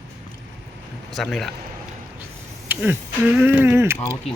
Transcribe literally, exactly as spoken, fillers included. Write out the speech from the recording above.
ซ้ำนี่ละ เอามากิน.